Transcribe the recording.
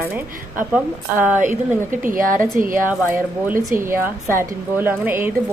അപ്പം ഇത് നിങ്ങൾക്ക് ടിയാര ചെയ്യുക, വയർ ബോൾ ചെയ്യുക, സാറ്റിൻ ബോളോ, അങ്ങനെ ഏത്.